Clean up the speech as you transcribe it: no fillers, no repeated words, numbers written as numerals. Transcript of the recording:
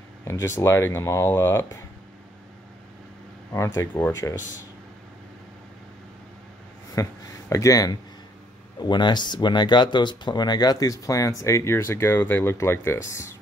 And just lighting them all up. Aren't they gorgeous? Again, when I got these plants 8 years ago, they looked like this.